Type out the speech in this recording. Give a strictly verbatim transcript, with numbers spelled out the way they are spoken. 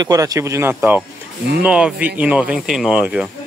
Decorativo de Natal, nove e noventa e nove, ó.